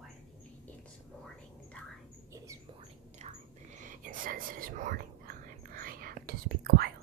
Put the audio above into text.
It's morning time. It is morning time. And since it is morning time, I have to speak quietly.